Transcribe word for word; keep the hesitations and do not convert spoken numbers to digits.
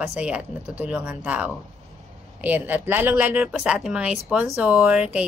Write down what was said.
Napapasaya at natutulungan tao. Ayan, at lalong-lalo na po sa ating mga sponsor, kay